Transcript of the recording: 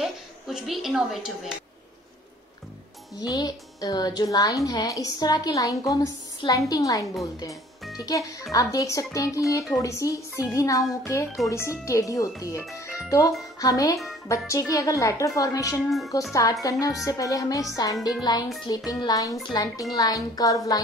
कुछ भी इनोवेटिव वे। ये जो लाइन है, इस तरह की लाइन को हम स्लैंटिंग लाइन बोलते हैं, ठीक है। आप देख सकते हैं कि ये थोड़ी सी सीधी ना होके थोड़ी सी टेढ़ी होती है। तो हमें बच्चे की अगर लेटर फॉर्मेशन को स्टार्ट करना है, उससे पहले हमें standing line, sleeping line, slanting line, curve line।